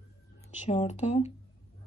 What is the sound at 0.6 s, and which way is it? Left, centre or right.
Speech, left.